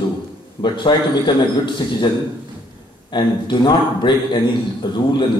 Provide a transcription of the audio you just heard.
Do, but try to become a good citizen and do not break any rule and